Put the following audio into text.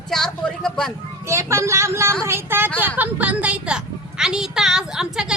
चार बोरिंग बंद. ते पण लांब लांब आहेत, ते पण बंद आहेत. आणि इथं आमच्या.